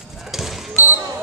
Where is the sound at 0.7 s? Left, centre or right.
Right.